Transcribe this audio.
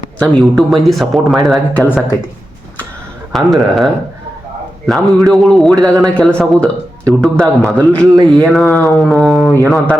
ನಮ್ಮ ಯೂಟ್ಯೂಬ್ ಮಂದಿ ಸಪೋರ್ಟ್ ಮಾಡಿದಾಗ ಕೆಲಸ ಆಕೈತಿ. ಅಂದ್ರೆ ನಮ್ಮ ವಿಡಿಯೋಗಳು ಓಡಿದಾಗನ ಕೆಲಸ ಆಗೋದು ಯೂಟ್ಯೂಬ್ದಾಗ. ಮೊದಲು ಏನೋ ಅವನು ಏನೋ ಅಂತಾರೆ.